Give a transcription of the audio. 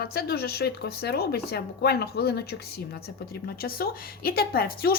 Це дуже швидко все робиться, буквально хвилиночок 7 на це потрібно часу. І тепер в цю ж